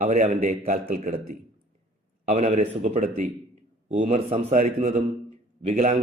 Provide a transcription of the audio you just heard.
അവരെ അവന്റെ കാൽക്കൽ കിടത്തി. അവൻ അവരെ സുഖപ്പെടുത്തി. ഊമർ സംസാരിക്കുന്നതും വികലാംഗ.